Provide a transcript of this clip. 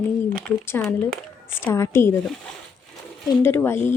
ഈ YouTube channel start ചെയ്തത്. എന്റെ ഒരു വലിയ.